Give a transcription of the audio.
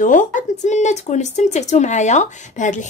نتمنى تكونوا استمتعتوا معايا بهذا.